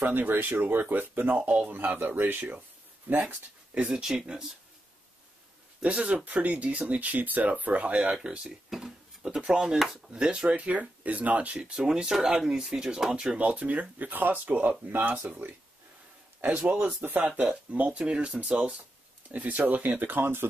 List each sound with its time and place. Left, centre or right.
0.0 s speech: right
1.3 s speech: right
1.7 s speech: right
3.1 s speech: right
3.8 s speech: centre
5.8 s speech: right
8.6 s a sound: centre
9.5 s speech: centre
10.1 s speech: centre
11.7 s speech: centre
13.4 s speech: right
16.7 s speech: right